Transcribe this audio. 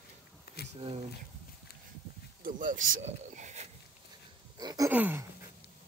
He said the left side.